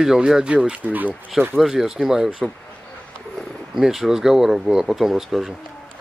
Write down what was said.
Видел, я девочку видел. Сейчас, подожди, я снимаю, чтобы меньше разговоров было, потом расскажу.